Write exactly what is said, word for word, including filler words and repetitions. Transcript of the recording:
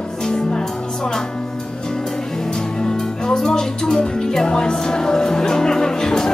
Voilà, ils sont là. Heureusement, j'ai tout mon public à moi ici.